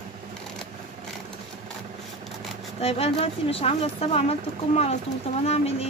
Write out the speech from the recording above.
طيب أنا دلوقتي مش عامله السبعة، عملت الكم على طول. طب أنا اعمل إيه؟